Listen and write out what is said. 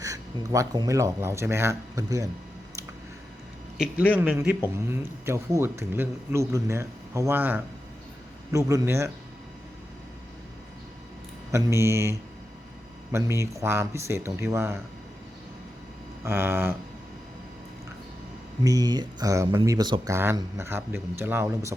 วัดคงไม่หลอกเราใช่ไหมฮะเพื่อนๆ อีกเรื่องหนึ่งที่ผมจะพูดถึงเรื่องรูปรุ่นนี้เพราะว่า รูปรุ่นนี้ มันมีความพิเศษตรงที่ว่า มันมีประสบการณ์นะครับ เดี๋ยวผมจะเล่าเรื่องประสบ